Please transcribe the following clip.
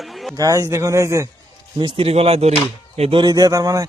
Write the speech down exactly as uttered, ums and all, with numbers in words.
Guys দেখুন, এই যে মিস্ত্রি গলায় দড়ি, এই দড়ি দিয়ে তার মানে।